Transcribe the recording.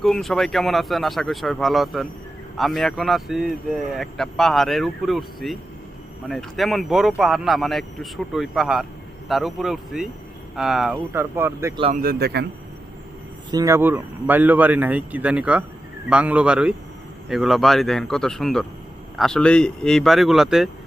সবাই কেমন আছেন? আশা করি সবাই ভালো আছেন। আমি এখন আছি যে একটা পাহাড়ের উপরে উঠছি, মানে তেমন বড় পাহাড় না, মানে একটু ছোটই পাহাড়, তার উপরে উঠছি। উঠার পর দেখলাম যে দেখেন সিঙ্গাপুর বাল্য বাড়ি নাই কি জানি বাংলো বাড়ি, এগুলা বাড়ি দেখেন কত সুন্দর। আসলে এই বাড়িগুলাতে